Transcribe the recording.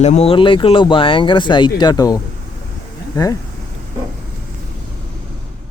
മുകളിലേക്കുള്ള ഭയങ്കര സൈറ്റാട്ടോ. ഏ.